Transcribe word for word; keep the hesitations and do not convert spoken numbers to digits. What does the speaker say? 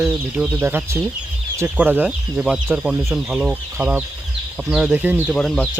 ভিডিওতে দেখাচ্ছি, চেক করা যায় যে বাচ্চার কন্ডিশন ভালো খারাপ, আপনারা দেখেই নিতে পারেন বাচ্চা।